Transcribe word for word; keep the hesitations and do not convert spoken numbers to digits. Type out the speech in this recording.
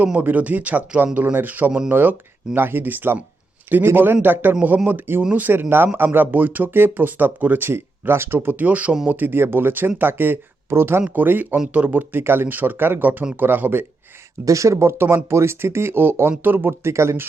বৈষম্য বিরোধী ছাত্র আন্দোলনের সমন্বয়ক নাহিদ ইসলাম। তিনি বলেন, ডাক্তার মোহাম্মদ ইউনূসের নাম আমরা বৈঠকে প্রস্তাব করেছি। রাষ্ট্রপতিও সম্মতি দিয়ে বলেছেন তাকে প্রধান করেই অন্তর্বর্তীকালীন সরকার গঠন করা হবে। দেশের বর্তমান পরিস্থিতি ও অন্তর্বর্তীকালীন।